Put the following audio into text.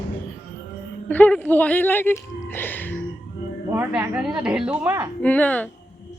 আমার ভয় লাগে। তোমার ব্যাগটা নিয়ে ঢেল দেবো মা। না।